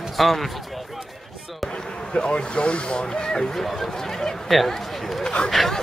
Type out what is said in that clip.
So. Oh, Joey's long. Yeah.